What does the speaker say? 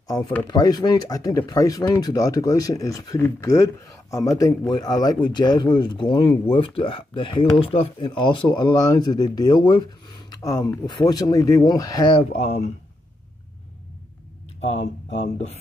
For the price range, I think the price range for the articulation is pretty good. I think what I like what Jazwares is going with the Halo stuff and also other lines that they deal with. Unfortunately, they won't have the